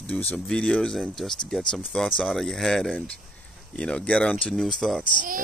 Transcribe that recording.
Do some videos and just to get some thoughts out of your head and, you know, get onto new thoughts.